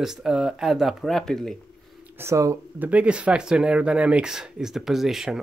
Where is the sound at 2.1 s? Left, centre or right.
Right.